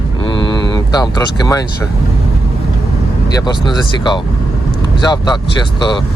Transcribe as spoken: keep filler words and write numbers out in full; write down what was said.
М, Там трошки менше. Я просто не засікав. Взяв так чисто.